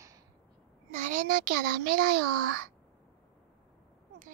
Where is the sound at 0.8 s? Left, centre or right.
Right.